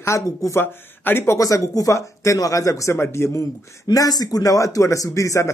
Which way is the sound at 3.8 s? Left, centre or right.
Left.